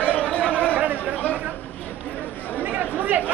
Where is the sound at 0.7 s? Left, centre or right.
Right.